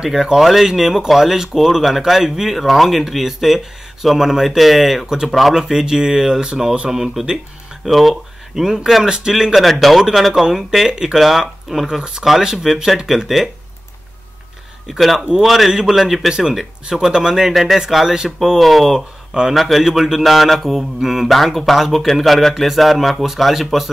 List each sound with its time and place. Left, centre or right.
0.4 s speech: centre
5.6 s speech: centre
6.9 s speech: centre
9.6 s speech: centre
10.9 s speech: right
11.1 s speech: centre
12.0 s speech: centre
15.0 s speech: centre
15.7 s speech: centre
16.0 s speech: centre
16.3 s speech: centre
18.6 s speech: centre
18.9 s speech: centre
19.5 s speech: centre